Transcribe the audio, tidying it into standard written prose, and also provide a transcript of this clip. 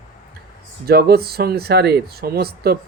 জগৎ সংসারের সমস্ত।